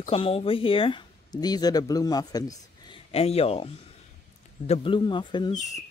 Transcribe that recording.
Come over here. These are the blue muffins. And y'all, the blue muffins.